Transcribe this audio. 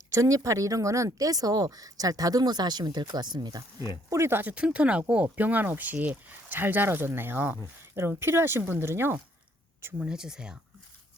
전이파리 이런 거는 떼서 잘 다듬어서 하시면 될 것 같습니다. 예. 뿌리도 아주 튼튼하고 병 하나 없이 잘 자라줬네요. 여러분 필요하신 분들은요 주문해 주세요.